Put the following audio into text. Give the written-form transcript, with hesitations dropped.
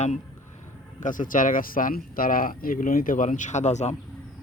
গাছের চারা গাছ চান তারা এগুলো নিতে পারেন, সাদা জাম।